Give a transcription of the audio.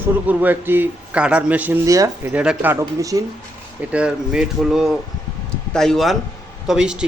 শুরু করব একটি কাটার মেশিন দিয়া। এটা একটা cut off machine, এটার মেড হলো তাইওয়ান, তবে।